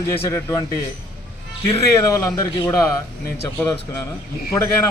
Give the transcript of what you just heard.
చేసేటటువంటి తిర్రి ఎదవలందరికీ కూడా నేను చెప్పదలుచుకున్నాను. ఇప్పటికైనా.